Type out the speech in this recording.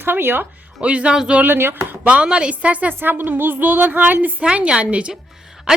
Atamıyor. O yüzden zorlanıyor. Banu Ali, istersen sen bunu muzlu olan halini sen ye anneciğim.